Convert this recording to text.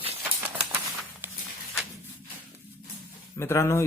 मित्रांनो.